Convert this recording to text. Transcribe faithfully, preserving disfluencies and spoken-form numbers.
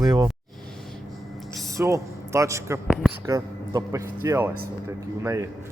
Все, тачка, пушка допихтілась. От які в неї.